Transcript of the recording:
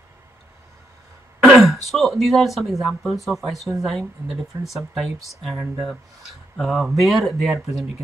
So these are some examples of isoenzyme in the different subtypes and where they are present. You can